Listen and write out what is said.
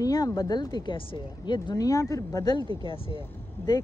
दुनिया बदलती कैसे है, ये दुनिया फिर बदलती कैसे है। देख।